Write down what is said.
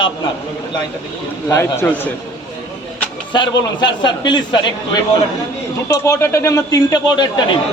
আপনার লাইভ চলছে। স্যার বলুন sir, sir please sir, একটু একটু দুটো পরোটাটা নিন না তিনটে পরোটা একটা নিন।